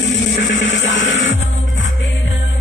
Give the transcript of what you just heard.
(no speech)